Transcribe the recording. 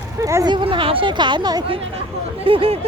এ জীবনে হাঁসে খায় নাই।